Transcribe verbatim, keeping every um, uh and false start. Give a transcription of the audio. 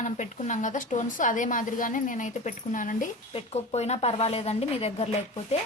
మనం పెట్టుకున్నాం కదా స్టోన్స్, అదే మాదిరిగానే నేనైతే పెట్టుకున్నానండి. పెట్టుకోకపోయినా పర్వాలేదండి మీ దగ్గర లేకపోతే.